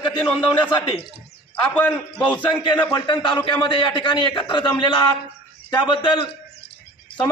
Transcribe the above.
नोंदवण्यासाठी आपण बहुसंख्येनं फलटण तालुक्यामध्ये या ठिकाणी एकत्र जमलेला आहात, त्याबद्दल.